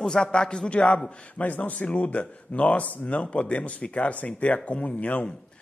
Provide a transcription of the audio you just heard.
Os ataques do diabo. Mas não se iluda, nós não podemos ficar sem ter a comunhão.